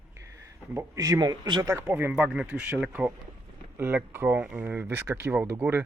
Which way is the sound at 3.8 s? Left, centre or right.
Right.